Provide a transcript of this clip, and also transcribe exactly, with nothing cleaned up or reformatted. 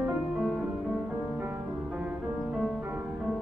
(no speech)